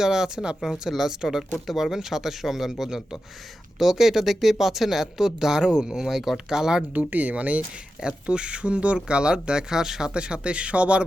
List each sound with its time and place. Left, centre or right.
0.0 s speech: centre
7.1 s speech: right
8.0 s speech: right